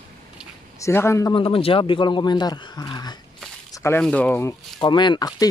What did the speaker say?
Silakan teman-teman jawab di kolom komentar. Sekalian dong komen aktif.